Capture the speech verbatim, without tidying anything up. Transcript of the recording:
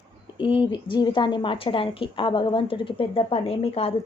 ఈ జీవితాన్ని మార్చడానికి ఆ భగవంతుడికి పెద్ద పనేమీ కాదు.